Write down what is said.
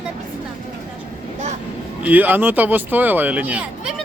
Написано даже. Да. И оно того стоило или нет? Нет, 2.